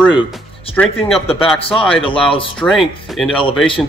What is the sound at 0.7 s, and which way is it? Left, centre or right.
Speech, centre.